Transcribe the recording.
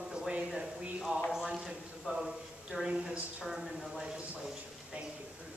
The way that we all want him to vote during his term in the legislature. Thank you.